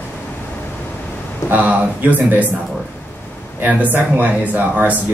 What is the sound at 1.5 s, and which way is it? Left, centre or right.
Speech, right.